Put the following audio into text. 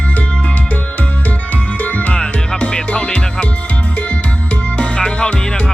นี่ครับเบสเท่านี้นะครับ กลางเท่านี้นะครับ